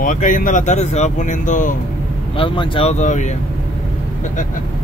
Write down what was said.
Como va cayendo la tarde se va poniendo más manchado todavía.